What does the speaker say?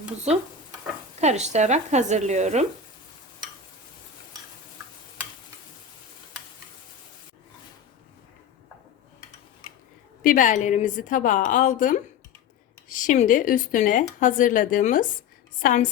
Karıştırarak hazırlıyorum. Biberlerimizi tabağa aldım. Şimdi üstüne hazırladığımız sarımsak.